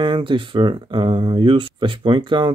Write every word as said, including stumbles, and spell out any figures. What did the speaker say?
If uh, use flashpoint count.